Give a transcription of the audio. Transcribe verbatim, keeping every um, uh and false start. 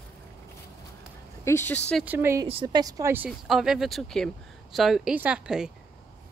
He's just said to me it's the best place I've ever took him, so he's happy.